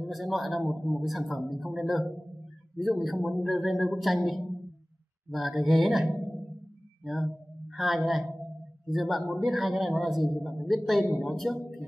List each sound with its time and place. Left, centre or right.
0.0 s a man's voice: centre